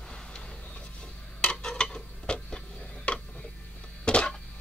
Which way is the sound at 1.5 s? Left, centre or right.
Centre.